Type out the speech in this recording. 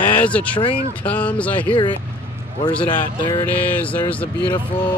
As the train comes, I hear it. Where's it at? There it is. There's the beautiful